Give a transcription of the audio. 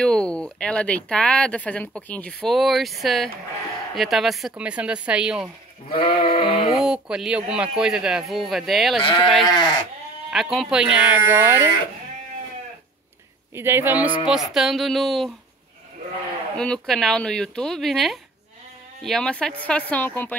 Ela deitada, fazendo um pouquinho de força. Já tava começando a sair um muco ali, alguma coisa da vulva dela. A gente vai acompanhar agora. E daí vamos postando no canal no YouTube, né? E é uma satisfação acompanhar.